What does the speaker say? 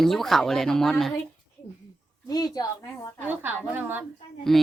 ຫິວເຂົ້າແຫຼະນ້ອງມອດນະ. นี่จอกในหัว หิวเข่าบ่น้องมอส?